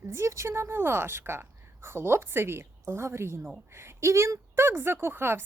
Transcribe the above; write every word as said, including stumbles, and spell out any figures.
Дівчина Милашка, хлопцеві Лавріну. І він так закохався.